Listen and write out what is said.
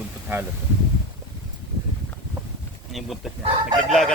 Buntot halos. Yung buntot niya. Naglaglagan.